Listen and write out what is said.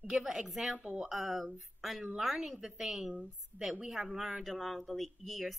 give an example of unlearning the things that we have learned along the years.